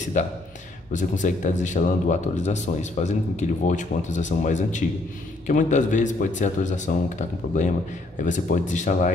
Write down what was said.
Se dá. Você consegue estar desinstalando atualizações, fazendo com que ele volte com uma atualização mais antiga, que muitas das vezes pode ser a atualização que está com problema, aí você pode desinstalar.